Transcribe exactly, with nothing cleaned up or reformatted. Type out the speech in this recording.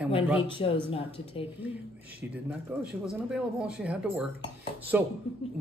When And we brought, he chose not to take me. She did not go. She wasn't available. She had to work. So.